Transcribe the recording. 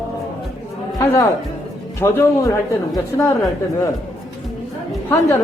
항상 교정을 할 때는, 우리가 추나를 할 때는 환자를